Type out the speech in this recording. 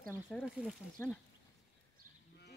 Que a mi suegro sí le funciona.